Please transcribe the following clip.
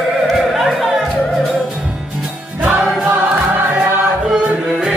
Nau mai a.